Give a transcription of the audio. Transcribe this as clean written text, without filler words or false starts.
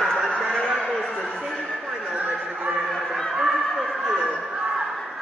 Semi-final match category 44 kilo.